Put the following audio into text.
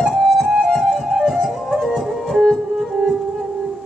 (no speech)